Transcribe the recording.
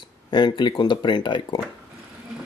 and click on the print icon.